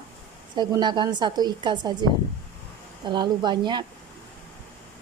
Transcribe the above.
Saya gunakan satu ikat saja, terlalu banyak.